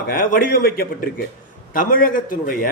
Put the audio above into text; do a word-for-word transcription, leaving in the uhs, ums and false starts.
வடிவமைக்கப்பட்டிருக்கு. தமிழகத்தினுடைய.